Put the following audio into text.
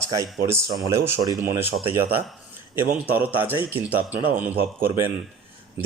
কায়িক পরিশ্রম হলেও শরীর মনে সতেজতা এবং তরতাজাই কিন্তু আপনারা অনুভব করবেন।